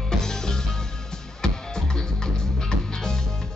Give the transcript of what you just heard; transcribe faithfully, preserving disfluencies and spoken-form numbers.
(no speech)